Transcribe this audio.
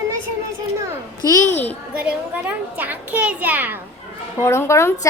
শোনো শোনো শোনো। কি? গরম গরম চা খেয়ে যাও। গরম গরম চা।